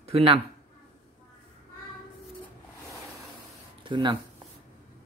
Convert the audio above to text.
Thứ năm. Thứ năm.